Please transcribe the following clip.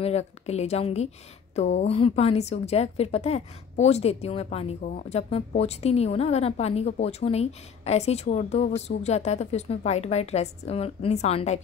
में रख के ले जाऊँगी तो पानी सूख जाए। फिर पता है पोंछ देती हूँ मैं पानी को। जब मैं पोंछती नहीं हूँ ना, अगर आप पानी को पोंछो नहीं, ऐसे ही छोड़ दो, वो सूख जाता है, तो फिर उसमें वाइट वाइट रेस निशान टाइप।